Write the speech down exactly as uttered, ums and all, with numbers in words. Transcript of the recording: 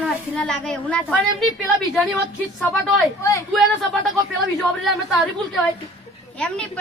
હરખી ના લાગે એવું ના થાય. પણ એમની પેલા બીજાની વાત ખીચ સપાટ હોય, તું એને સપાટ કહો, પેલા બીજો વાપરી લે, અમે તારી ભૂલ કહેવાય. એમની.